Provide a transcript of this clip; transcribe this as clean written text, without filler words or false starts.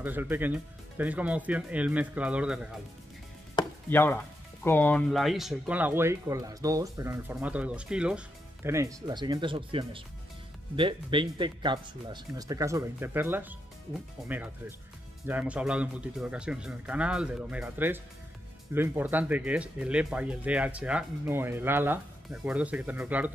3 el pequeño, tenéis como opción el mezclador de regalo. Y ahora, con la ISO y con la Whey, con las dos, pero en el formato de 2 kilos, tenéis las siguientes opciones de 20 cápsulas, en este caso 20 perlas, un omega 3. Ya hemos hablado en multitud de ocasiones en el canal del omega 3, lo importante que es el EPA y el DHA, no el ALA, ¿de acuerdo? Esto hay que tenerlo claro.